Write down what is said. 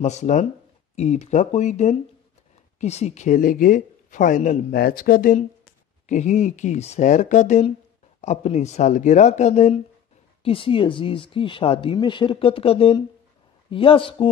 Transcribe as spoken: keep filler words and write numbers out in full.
मसलन ईद का कोई दिन, किसी खेले गए फाइनल मैच का दिन, कहीं की सैर का दिन, अपनी सालगिरह का दिन, किसी अजीज़ की शादी में शिरकत का दिन या स्कूल।